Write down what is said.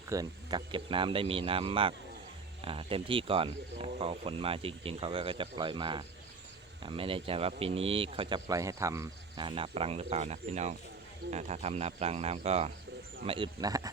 เขื่อนกักเก็บน้ำได้มีน้ำมาก เต็มที่ก่อนพอฝนมาจริงๆเขาก็จะปล่อยมา ไม่แน่ใจว่าปีนี้เขาจะปล่อยให้ทำนาปรังหรือเปล่านะพี่น้อง ถ้าทำนาปรังน้ำก็ ไม่อึดนะ